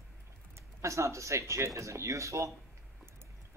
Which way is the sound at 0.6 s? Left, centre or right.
Right.